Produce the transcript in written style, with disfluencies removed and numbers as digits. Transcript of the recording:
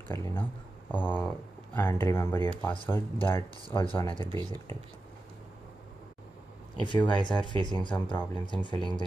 कर लेना and remember your password. That's also another basic tip. If you guys are facing some problems in filling the